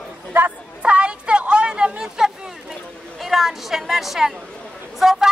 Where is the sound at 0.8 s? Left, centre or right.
Right.